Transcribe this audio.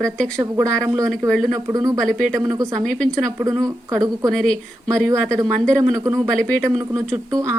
ప్రత్యక్షపు గుడారంలోనికి వెళ్ళునప్పుడును బలిపీఠమునకు సమీపించినప్పుడును కడుగుకొనిరి. మరియు అతడు మందిరమునకును బలిపీఠమునకును చుట్టూ.